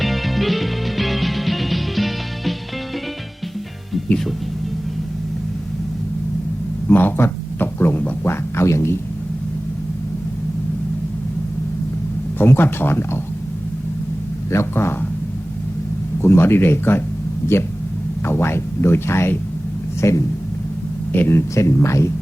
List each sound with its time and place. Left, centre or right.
0.0 s music: centre
6.8 s speech: left
8.2 s speech: left
12.4 s speech: left
14.5 s speech: left
16.2 s speech: left
18.3 s speech: left
21.1 s speech: left
21.5 s speech: left